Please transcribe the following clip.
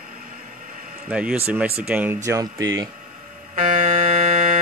That usually makes the game jumpy.